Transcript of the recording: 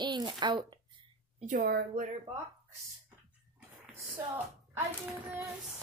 Out your litter box. So I do this.